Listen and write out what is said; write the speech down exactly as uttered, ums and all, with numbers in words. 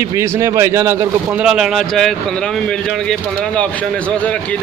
پیس نیں بھائی جان۔ اگر کوئی پندراں لینا چاہے، پندراں وی مل جان گے۔ پندراں دا آپشن اس واسطے رکھی۔